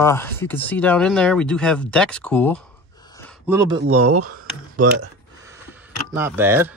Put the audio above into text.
If you can see down in there, we do have Dexcool. A little bit low, but not bad.